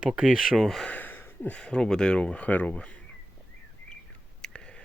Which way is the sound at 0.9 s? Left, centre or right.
Left.